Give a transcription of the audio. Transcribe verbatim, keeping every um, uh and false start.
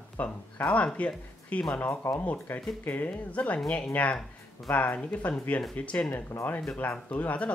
Phẩm khá hoàn thiện khi mà nó có một cái thiết kế rất là nhẹ nhàng và những cái phần viền ở phía trên này của nó này được làm tối hóa rất là.